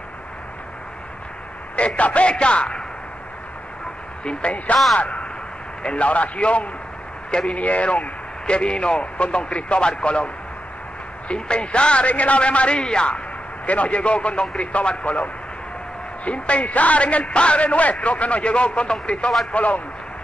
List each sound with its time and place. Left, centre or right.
2.0 s a man's voice: left
4.2 s speech: left
4.9 s a man's voice: left
7.2 s speech: centre
7.5 s a man's voice: left
13.7 s a man's voice: left
16.3 s a man's voice: left